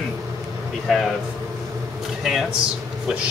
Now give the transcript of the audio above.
We have pants with